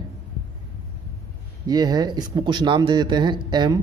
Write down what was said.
ये है, इसको कुछ नाम दे देते हैं।